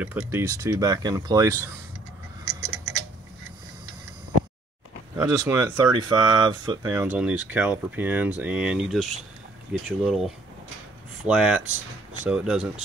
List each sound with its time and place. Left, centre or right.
0.0 s speech: centre
2.4 s clock: centre
5.1 s speech: centre
6.9 s speech: centre